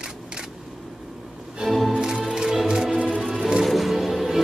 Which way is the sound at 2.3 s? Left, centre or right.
Right.